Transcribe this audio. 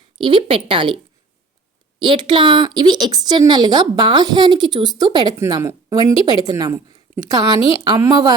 ఇవి పెట్టాలి. ఎట్లా? ఇవి ఎక్స్టర్నల్గా బాహ్యానికి చూస్తూ పెడుతున్నాము, వండి పెడుతున్నాము. కానీ అమ్మవారి.